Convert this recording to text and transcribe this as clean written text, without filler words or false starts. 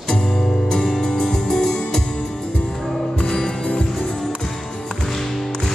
(no speech)